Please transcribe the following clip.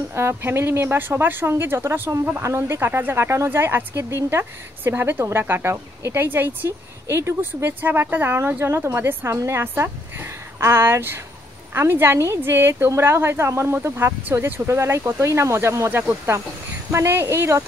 Family member সবার সঙ্গে যতটা সম্ভব আনন্দে কাটানো যায় আজকের দিনটা, সেভাবে তোমরা কাটাও, এটাই চাইছি। এইটুকু শুভেচ্ছা বার্তা জানানোর জন্য তোমাদের সামনে আসা। আর আমি জানি যে তোমরাও হয়তো আমার মতো ভাবছো যে ছোটোবেলায় কতই না মজা মজা করতাম, মানে এই রথ।